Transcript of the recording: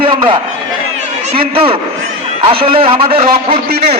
আমরা, কিন্তু আসলে আমাদের রংপুর 3-এর।